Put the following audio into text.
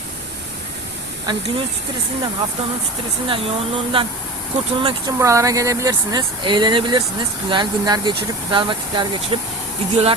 Hani günün stresinden, haftanın stresinden, yoğunluğundan kurtulmak için buralara gelebilirsiniz. Eğlenebilirsiniz. Güzel günler geçirip, güzel vakitler geçirip videolar.